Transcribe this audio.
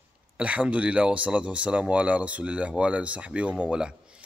Alhamdulillah wa salatu wa salamu ala rasulillah wa ala sahbihi wa mawala.